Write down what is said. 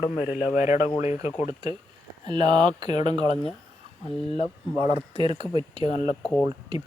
വരില്ല. വിരയുടെ ഗുളികയൊക്കെ കൊടുത്ത് എല്ലാ കേടും കളഞ്ഞ് നല്ല വളർത്തിയവർക്ക് പറ്റിയ നല്ല ക്വാളിറ്റി.